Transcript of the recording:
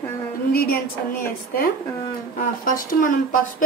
Ingredients అన్ని వేస్తే first మనం పసుపు.